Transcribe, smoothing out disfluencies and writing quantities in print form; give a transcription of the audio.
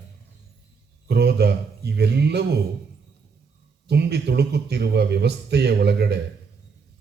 ಕ್ರೋಧ ಇವೆಲ್ಲವೂ ತುಂಬಿ ತುಳುಕುತ್ತಿರುವ ವ್ಯವಸ್ಥೆಯ ಒಳಗಡೆ.